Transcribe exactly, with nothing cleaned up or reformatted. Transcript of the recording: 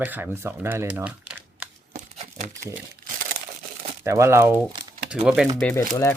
ไปขายมือสองได้เลยเนาะ โอเค แต่ว่าเราถือว่าเป็นเบเบตัวแรก